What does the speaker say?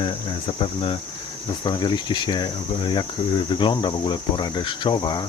Zapewne zastanawialiście się, jak wygląda w ogóle pora deszczowa.